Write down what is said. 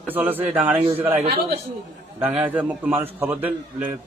চলেছে, ডাঙাডাঙ্গি হয়েছে কাল আগে তো ডাঙা হয়েছে, মোক তো মানুষ খবর দিল বলে।